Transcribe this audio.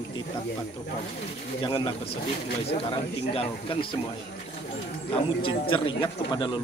Titat Patropom. Janganlah bersedih, mulai sekarang tinggalkan semuanya. Kamu jejer ingat kepada leluhur.